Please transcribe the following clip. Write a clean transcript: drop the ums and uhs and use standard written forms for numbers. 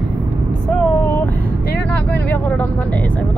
So, they are not going to be uploaded on Mondays. I would